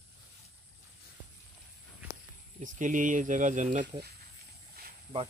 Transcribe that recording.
इसके लिए ये जगह जन्नत है। बाकी।